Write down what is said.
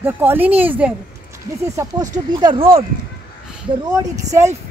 The colony is there. This is supposed to be the road. The road itself.